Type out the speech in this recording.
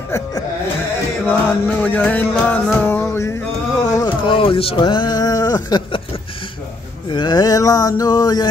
Lanu, Lanu, Kol Yisrael. Lanu.